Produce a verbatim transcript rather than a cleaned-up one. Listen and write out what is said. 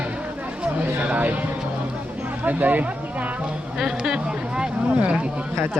อะไร เป็นไง ค่า